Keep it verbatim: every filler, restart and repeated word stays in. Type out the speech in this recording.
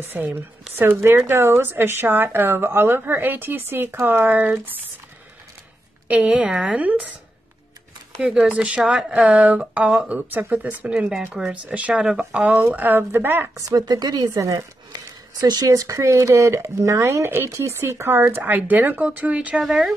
Same. So there goes a shot of all of her A T C cards, and here goes a shot of all, oops, I put this one in backwards, a shot of all of the backs with the goodies in it. So she has created nine A T C cards identical to each other.